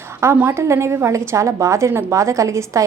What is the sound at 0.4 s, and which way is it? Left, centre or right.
A woman's voice, right.